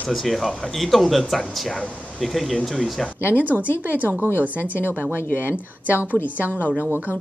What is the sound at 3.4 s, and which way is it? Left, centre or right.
A woman's voice, right.